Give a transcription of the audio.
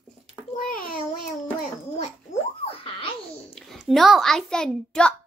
Ooh, hi. No, I said duck.